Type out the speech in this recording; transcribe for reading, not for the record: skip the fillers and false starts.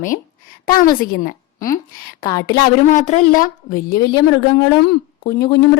താമസിക്കുന്നത്. കാട്ടിൽ അവർ മാത്രമല്ല, വലിയ വലിയ മൃഗങ്ങളും കുഞ്ഞു കുഞ്ഞു.